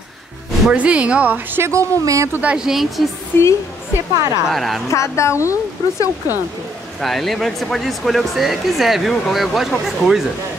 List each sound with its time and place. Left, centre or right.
0.7 s a woman's voice: centre
1.6 s speech: right
2.5 s speech: centre
3.3 s a woman's voice: left
4.5 s speech: centre
4.9 s speech: left
7.0 s speech: centre